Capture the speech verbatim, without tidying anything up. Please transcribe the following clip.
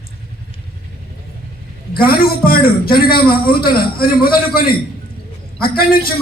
గానుగుపాడు జనగామ అవతల అది మొదలుకొని అక్కడి నుంచి.